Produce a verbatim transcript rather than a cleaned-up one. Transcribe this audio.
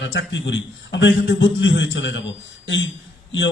চাকরি করি, আমরা এখান থেকে বদলি হয়ে চলে যাব। এই।